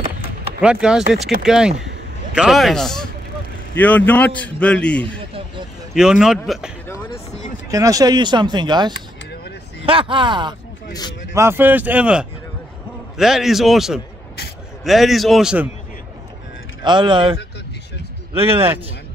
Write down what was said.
Right, guys, let's get going. Guys, you'll not believe. You're not. Can I show you something, guys? My first ever. That is awesome. That is awesome. Hello. Look at that.